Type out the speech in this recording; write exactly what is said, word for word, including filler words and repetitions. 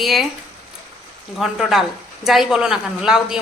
দিয়ে ঘন্ট ডাল, যাই বলো না কেন, লাউ দিয়ে।